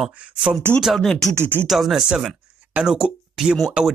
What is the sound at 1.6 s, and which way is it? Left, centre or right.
Speech, centre.